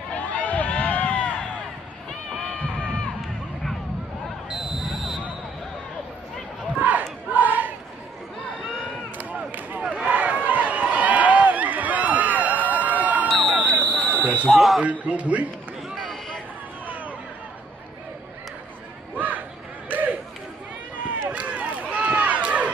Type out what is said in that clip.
Pass is up, incomplete.